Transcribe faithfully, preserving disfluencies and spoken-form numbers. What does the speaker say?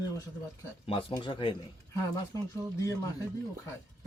আমার সাথে ভাত খায়। মাছ মাংস খাইনি? হ্যাঁ, মাছ মাংস দিয়ে মাখাই দিই, ও খায়।